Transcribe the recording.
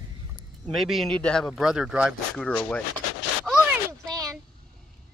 Maybe you need to have a brother drive the scooter away. Or a new plan.